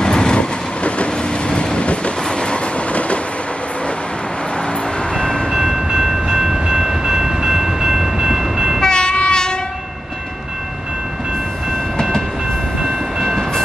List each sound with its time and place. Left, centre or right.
0.0 s vehicle: left
2.2 s train: left
5.1 s train: left
5.5 s train: centre
8.8 s train: left